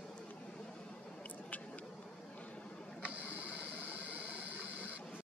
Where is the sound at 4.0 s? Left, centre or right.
Right.